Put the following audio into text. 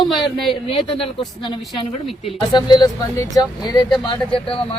నేతన్నలకు వస్తుందన్న విషయాన్ని కూడా మీకు తెలియదు. అసెంబ్లీలో స్పందించాం, ఏదైతే మాట చెప్పామో.